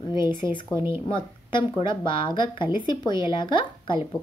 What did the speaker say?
వేసేసుకొని మొత్తం కూడా బాగా కలిసిపోయేలాగా కలుపు.